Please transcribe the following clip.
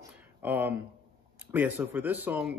But yeah, so for this song,